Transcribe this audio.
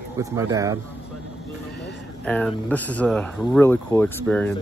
With my dad. And this is a really cool experience.